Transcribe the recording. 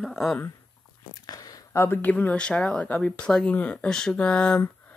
I'll be giving you a shout out. Like, I'll be plugging your Instagram.